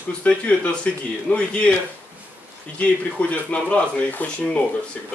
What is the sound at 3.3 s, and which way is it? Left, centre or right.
Speech, left.